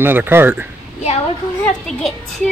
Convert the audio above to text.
Another cart. Yeah, we're going to have to get two.